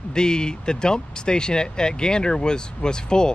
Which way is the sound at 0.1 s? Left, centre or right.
Centre.